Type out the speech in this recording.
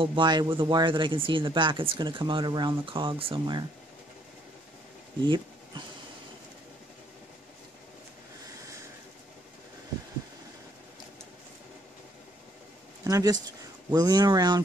By with the wire that I can see in the back, it's going to come out around the cog somewhere. Yep. And I'm just wiggling around,